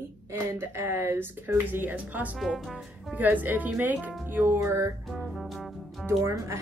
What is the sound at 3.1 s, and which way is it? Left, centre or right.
Speech, right.